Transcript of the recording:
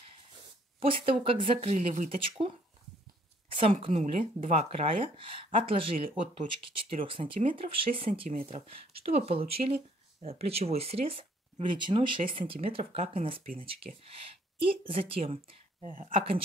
После того, как закрыли выточку, сомкнули два края, отложили от точки 4 сантиметров 6 сантиметров, чтобы получили плечевой срез величиной 6 сантиметров, как и на спиночке. И затем окончательно.